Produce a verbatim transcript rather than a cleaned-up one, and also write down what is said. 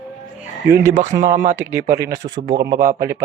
Yung D-box mga kamatik, di pa rin nasusubukan mapapalipad.